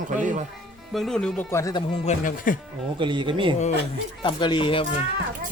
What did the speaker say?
ข่อยเลยว่า เบิ่งดูนิ้วอุปกรณ์ใส่ตำฮุงเพิ่นครับ โอ้กะลีก็มี เออตำกะลีครับนี่